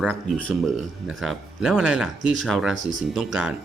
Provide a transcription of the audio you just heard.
รักอยู่เสมอนะครับ แล้วอะไรล่ะที่ชาวราศีสิงห์ต้องการ